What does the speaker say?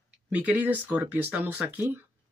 Mi querido Escorpio, estamos aquí.